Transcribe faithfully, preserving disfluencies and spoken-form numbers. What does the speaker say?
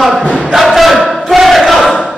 Daktari, twende kazi.